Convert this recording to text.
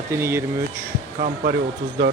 Martini 23, Campari 34.